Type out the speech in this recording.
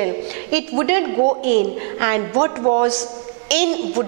It wouldn't go in, and what was in.